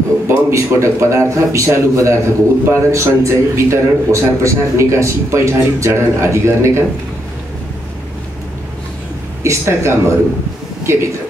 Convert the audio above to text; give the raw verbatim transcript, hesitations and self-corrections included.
बम विस्फोटक पदार्थ, विषालु पदार्थको उत्पादन, सञ्चय, वितरण, ओसार प्रसार, निकासी, पैठारी, जडान आदि गर्ने काम। यस्ता कामहरू के भित्र?